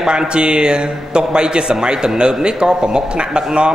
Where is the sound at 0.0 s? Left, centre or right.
Right.